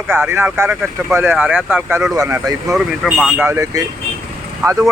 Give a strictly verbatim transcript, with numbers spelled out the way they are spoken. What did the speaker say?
അറിയുന്ന ആൾക്കാരൊക്കെ ഇഷ്ടംപോലെ, അറിയാത്ത ആൾക്കാരോട് പറഞ്ഞ കേട്ടോ. ഇരുന്നൂറ് മീറ്റർ മാങ്കാവിലേക്ക്. അതുകൂടെ.